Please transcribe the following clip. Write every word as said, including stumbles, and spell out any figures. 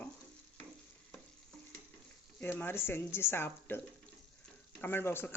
இதை மாதிரி செஞ்சு சாப்பிட்டு கமெண்ட் பாக்ஸில்.